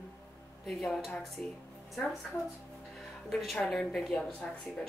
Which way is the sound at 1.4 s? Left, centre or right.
Left.